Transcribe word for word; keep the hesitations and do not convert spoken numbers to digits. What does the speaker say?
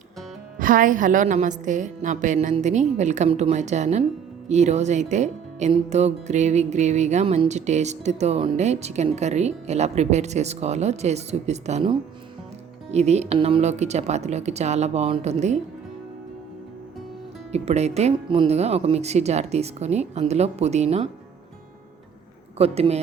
Hi, hello, నమస్తే. నా పేరు Nandini. Welcome to my channel. ఈరోజైతే ఎంతో గ్రేవీ గ్రేవీగా మంచి టేస్ట్తో ఉండే చికెన్ కర్రీ ఎలా ప్రిపేర్ చేసుకోవాలో చేసి చూపిస్తాను. ఇది అన్నంలోకి, చపాతీలోకి చాలా బాగుంటుంది. ఇప్పుడైతే ముందుగా ఒక మిక్సీ జార్ తీసుకొని అందులో పుదీనా, కొత్తిమీర.